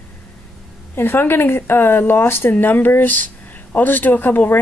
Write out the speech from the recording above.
And if I'm getting lost in numbers, I'll just do a couple